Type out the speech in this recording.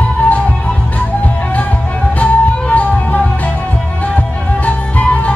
(no speech)